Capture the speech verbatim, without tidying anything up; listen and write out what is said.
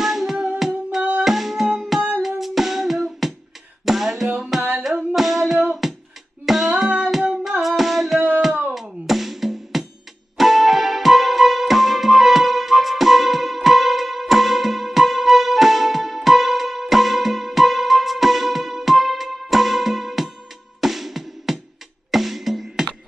Malo, malo, malo, malo, malo, malo, malo, malo, malo.